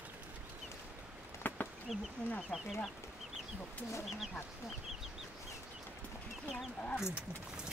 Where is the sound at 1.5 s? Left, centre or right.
Left.